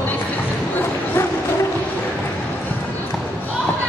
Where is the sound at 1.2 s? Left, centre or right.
Left.